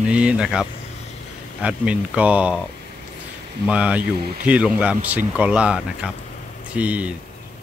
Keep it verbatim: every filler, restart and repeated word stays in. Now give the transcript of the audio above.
นี้นะครับ แอดมินก็ มาอยู่ที่โรงแรมซิงโกล่านะครับ ที่